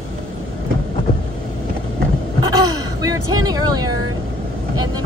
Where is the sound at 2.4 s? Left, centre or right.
Centre.